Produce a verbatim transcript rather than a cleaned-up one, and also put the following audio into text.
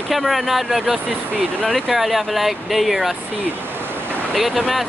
Camera not do justice feet. You know, literally have like the year a seed. You get to me?